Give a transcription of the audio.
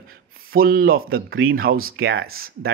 full of the greenhouse gas.